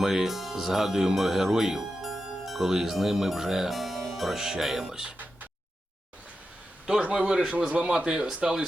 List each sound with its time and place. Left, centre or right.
0.0 s speech: centre
5.1 s a sound: right
7.0 s a man's voice: centre